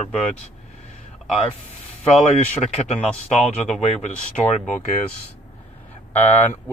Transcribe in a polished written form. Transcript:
But I felt like they should have kept the nostalgia the way where the storybook is. And